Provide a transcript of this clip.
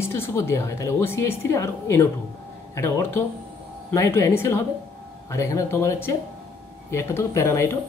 H2SO4 দেওয়া হয়, তাহলে OCH3 আর NO2, একটা অর্থ নাইট্রো অ্যানিসেল হবে, আর এখানে তোমার হচ্ছে একটা তো প্যারানাইট্রো।